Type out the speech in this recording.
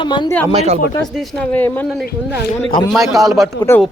మంది అమ్మాయిల ఫొటోస్ తీసినావే, ఏమన్నా నీకు ఉందా? అమ్మాయి కాలు పట్టుకుంటే.